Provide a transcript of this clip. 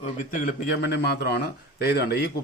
വിത്ത് കിളിപ്പിക്കാൻ വേണ്ടി മാത്രമാണ്. ഇത് കണ്ടോ, ഈ.